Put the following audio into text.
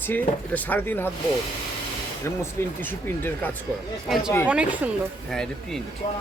এটা 3.5 হাত বড়, এটা মুসলিম টিস্যু প্রিন্টের কাজ করা। অনেক সুন্দর। হ্যাঁ, এটা প্রিন্ট।